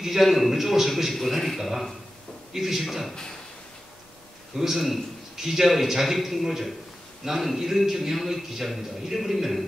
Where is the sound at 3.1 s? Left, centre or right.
Centre.